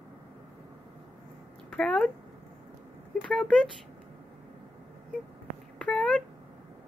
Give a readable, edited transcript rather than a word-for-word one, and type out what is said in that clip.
You proud? You proud, bitch? You proud?